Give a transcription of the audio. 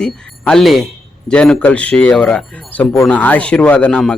ಅಲ್ಲಿ ಜೇನುಕಲ್ ಶ್ರೀ ಅವರ ಸಂಪೂರ್ಣ ಆಶೀರ್ವಾದನ.